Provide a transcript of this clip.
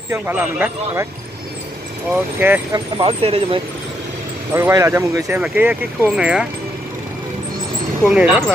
Chứ không phải là miền Bắc, Bắc. Ok, em mở xe đi cho mình. Rồi quay lại cho mọi người xem là cái khuôn này á. Cái khuôn này rất là.